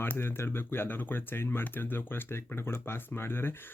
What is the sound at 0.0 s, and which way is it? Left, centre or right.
Speech, left.